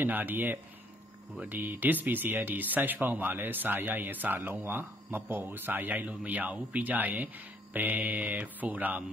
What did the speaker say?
တာဒီရဲ့ဟိုဒီ this PC ရဲ့ဒီ search box မှာလည်းစာရိုက်ရင်စာလုံးဝမပေါ်ဘူးစာရိုက်လို့မရဘူး။ပြီးကြရင်ဘယ် folder